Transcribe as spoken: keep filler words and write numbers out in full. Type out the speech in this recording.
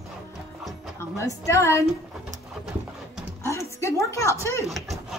Almost done. Oh, it's a good workout too.